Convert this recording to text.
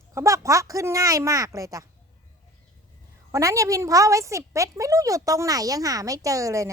เขาบอกเพาะขึ้นง่ายมากเลยจ้ะ วันนั้นยายพินเพาะไว้10 เม็ดไม่รู้อยู่ตรงไหนยังหาไม่เจอเลยนะ